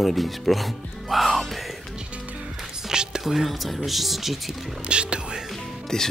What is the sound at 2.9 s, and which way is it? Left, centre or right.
Whispering, centre.